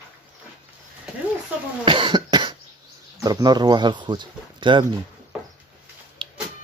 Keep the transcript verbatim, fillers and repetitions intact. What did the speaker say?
ايوا الصابون. ضربنا الرواح الخوت كاملين.